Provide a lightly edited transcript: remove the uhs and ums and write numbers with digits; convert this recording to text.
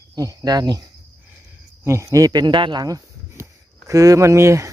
นี่ด้านนี้ นี่เป็นด้านหลัง คือมันมี